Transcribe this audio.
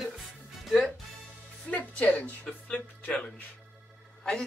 De Flip Challenge. De Flip Challenge. Hij zit